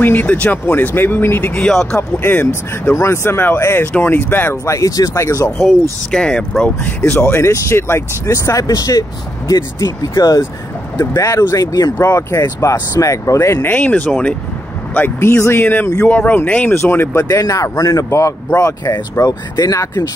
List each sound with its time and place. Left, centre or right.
0.0 s speech: left
1.7 s speech: centre
2.0 s speech: left
4.6 s speech: left
5.6 s speech: centre
7.0 s speech: left
12.0 s speech: left
13.7 s speech: centre
17.2 s speech: left